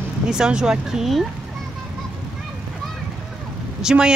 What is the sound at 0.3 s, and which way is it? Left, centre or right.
Speech, centre.